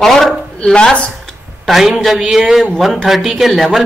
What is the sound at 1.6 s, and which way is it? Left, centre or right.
A man's voice, centre.